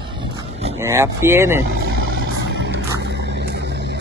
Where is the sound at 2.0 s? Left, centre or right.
Right.